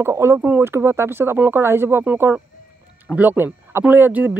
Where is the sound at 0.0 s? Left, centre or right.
Right.